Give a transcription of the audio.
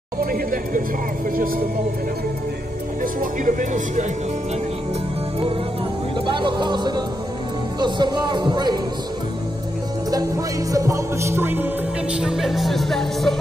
I want to hear that guitar for just a moment. I just want you to minister. The Bible calls it a Zamar praise. That praise upon the string instruments is that.